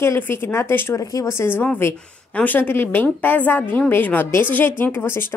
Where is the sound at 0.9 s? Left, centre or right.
Left.